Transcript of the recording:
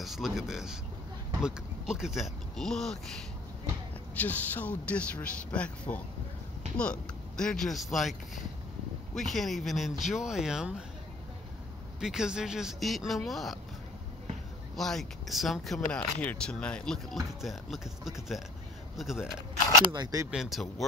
Look at this. Look at that. Look. Just so disrespectful. Look, they're just like, we can't even enjoy them because they're just eating them up. Like, some coming out here tonight. Look at that. Look at that. Look at that. Seems like they've been to work.